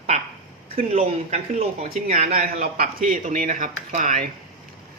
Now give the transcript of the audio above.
ปรับขึ้นลงการขึ้นลงของชิ้นงานได้ถ้าเราปรับที่ตรงนี้นะครับ คลาย